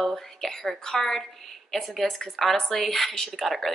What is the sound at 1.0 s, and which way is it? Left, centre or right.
A woman's voice, centre.